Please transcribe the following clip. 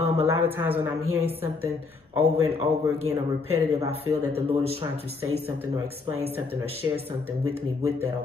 A lot of times when I'm hearing something over and over again or repetitive, I feel that the Lord is trying to say something or explain something or share something with me with that.